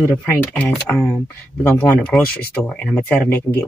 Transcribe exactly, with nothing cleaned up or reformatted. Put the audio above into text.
Do the prank as um we're gonna go in the grocery store and I'm gonna tell them they can get.